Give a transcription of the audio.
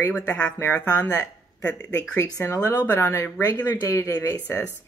With the half marathon that creeps in a little, but on a regular day-to-day basis.